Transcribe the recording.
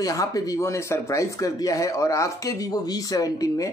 यहाँ पे वीवो ने सरप्राइज कर दिया है और आपके वीवो V17 में।